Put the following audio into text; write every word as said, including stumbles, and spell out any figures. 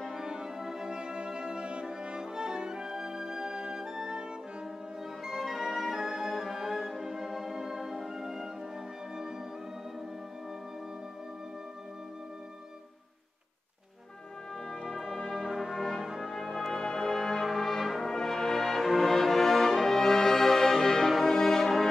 (no speech)